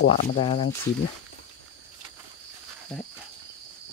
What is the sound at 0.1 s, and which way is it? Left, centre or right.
Speech, centre.